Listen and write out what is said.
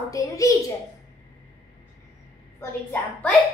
Mountain region. For example,